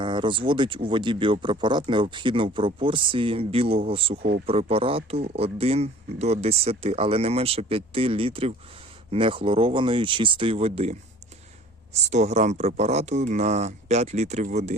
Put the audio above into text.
Розводить у воді біопрепарат необхідно в пропорції білого сухого препарату 1 до 10, але не менше 5 літрів нехлорованої чистої води. 100 грам препарату на 5 літрів води.